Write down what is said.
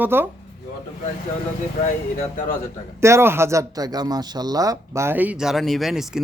কত? অটো প্রাইসটা হলো যে প্রায় এটা 13,000 টাকা। 13,000 টাকা। মাশাল্লাহ ভাই, যারা নেবেন স্ক্রিন।